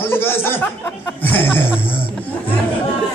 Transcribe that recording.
All you guys there?